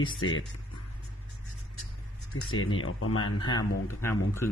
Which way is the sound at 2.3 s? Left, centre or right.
Left.